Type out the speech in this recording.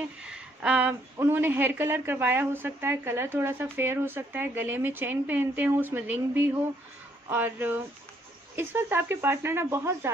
उन्होंने hair colour करवाया हो सकता है, कलर थोड़ा सा फेयर हो सकता है, गले में चेन पहनते हो, उसमें रिंग भी हो। और इस वक्त आपके पार्टनर ना बहुत ज़्यादा।